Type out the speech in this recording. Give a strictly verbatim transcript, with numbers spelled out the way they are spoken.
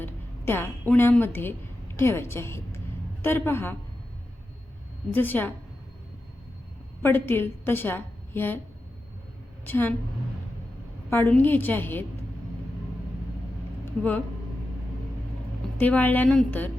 त्या उन्हामध्ये ठेवायच्या आहेत. तर पहा, जशा पडतील तशा ह्या छान पाडून घ्यायच्या आहेत व ते वाळल्यानंतर.